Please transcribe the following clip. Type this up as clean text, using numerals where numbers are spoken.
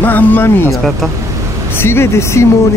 Mamma mia. Aspetta. Si vede Simone.